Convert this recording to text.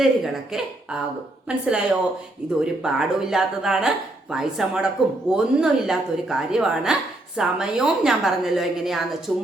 സുന്ദരികളൊക്കെ ആകും. മനസ്സിലായോ? ഇതൊരു പാടുമില്ലാത്തതാണ്, പൈസ മുടക്കും ഒന്നുമില്ലാത്തൊരു കാര്യമാണ്. സമയവും ഞാൻ പറഞ്ഞല്ലോ എങ്ങനെയാന്ന്.